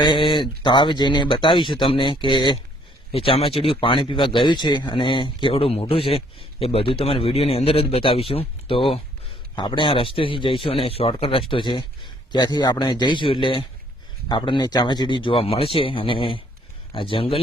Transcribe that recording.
હવે તળાવે જઈને બતાવીશું તમને કે એ ચામાચીડિયું પાણી પીવા ગયું છે અને કેવડું મોટું છે, એ બધું તમારે વિડીયોની અંદર જ બતાવીશું. તો આપણે આ રસ્તેથી જઈશું અને શોર્ટકટ રસ્તો છે, ત્યાંથી આપણે જઈશું એટલે આપણને ચામાચીડિયું જોવા મળશે. અને આ જંગલ.